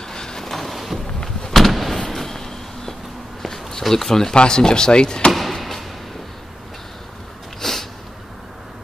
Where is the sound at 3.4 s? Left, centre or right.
Centre.